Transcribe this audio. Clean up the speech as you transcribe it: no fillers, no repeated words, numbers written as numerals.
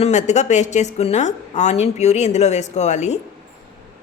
మనం మెత్తగా పేస్ట్ చేసుకున్న ఆనియన్ ప్యూరీ ఇందులో వేసుకోవాలి.